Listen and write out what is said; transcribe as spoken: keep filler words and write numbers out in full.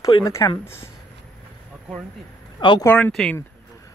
Put in the camps. Uh, quarantine. Oh, quarantine.